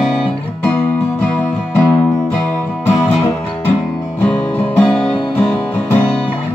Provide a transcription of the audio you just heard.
(no speech)